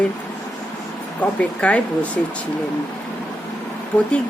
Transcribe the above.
অপেক্ষায় বসেছিলেন। প্রতি।